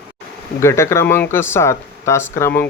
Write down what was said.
गट क्रमांक 7, तास क्रमांक.